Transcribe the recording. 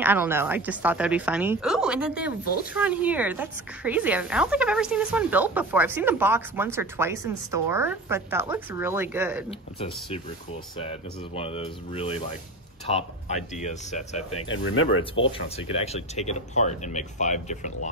I don't know. I just thought that'd be funny. Ooh, and then they have Voltron here. That's crazy. I don't think I've ever seen this one built before. I've seen the box once or twice in store, but that looks really good. That's a super cool set. This is one of those really like top ideas sets, I think. And remember, it's Voltron, so you could actually take it apart and make 5 different lines.